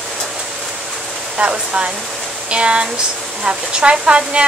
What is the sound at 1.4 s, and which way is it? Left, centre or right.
Speech, right.